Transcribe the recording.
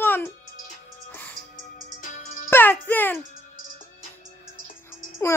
Back then, when